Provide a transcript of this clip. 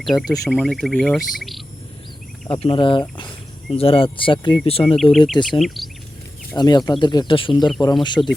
সম্মানিত ভিউয়ার্স, আপনারা যারা চাকরির পিছনে দৌড়াইতেছেন, আমি আপনাদেরকে একটা সুন্দর পরামর্শ দিতে।